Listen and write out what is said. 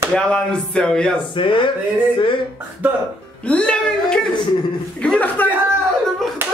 يلا المستوي، يلا. سير سير. خضر. لا ما يمكنش، قبل خضر.